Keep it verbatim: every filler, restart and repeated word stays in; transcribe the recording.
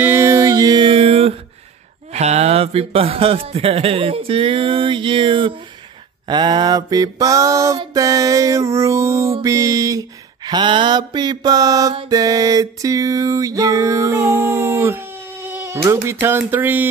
You. Happy birthday to you. Happy birthday, Ruby. Happy birthday to you. Ruby turned three.